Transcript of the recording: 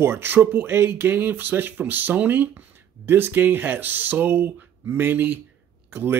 For a triple A game, especially from Sony, this game had so many glitches.